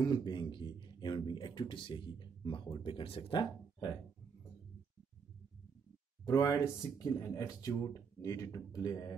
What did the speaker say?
Human being activity से ही माहौल बिगड़ सकता है। Provide skill and attitude needed to play a